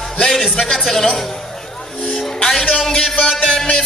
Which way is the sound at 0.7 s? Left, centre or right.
Centre.